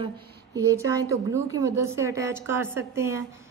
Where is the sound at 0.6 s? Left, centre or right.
Centre.